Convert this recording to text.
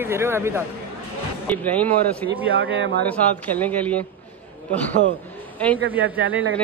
0 है अभी तक। इब्राहिम और हसीब भी आ गए हैं हमारे साथ खेलने के लिए, तो इनका भी अब चैलेंज लगने।